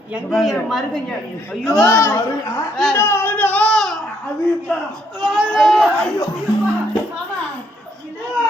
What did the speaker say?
எங்க என் மருகங்க? ஐயோ. அது ஐயோ. மாமா.